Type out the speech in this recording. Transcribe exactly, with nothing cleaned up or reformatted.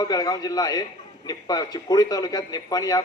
बेळगाव जिल्हा आहे. निप्पा चिक्कोडी तालुक्यात निपाणी या.